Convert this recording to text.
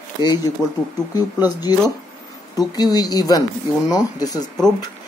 A is equal to 2q plus 0. 2q is even, you know, this is proved.